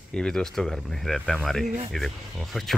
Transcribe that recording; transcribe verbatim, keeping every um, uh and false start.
ये भी दोस्तों घर में रहता है हमारे, ये देखो।